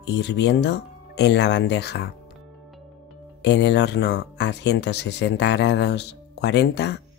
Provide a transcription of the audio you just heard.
hirviendo en la bandeja. En el horno a 160 grados, 40